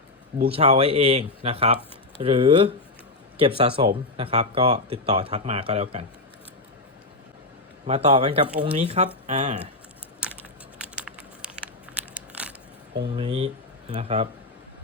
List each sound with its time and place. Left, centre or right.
0.3 s speech: right
7.9 s speech: right
10.9 s a sound: centre
13.1 s speech: right